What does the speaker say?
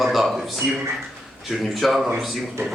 Нагадати всім чернівчанам, всім, хто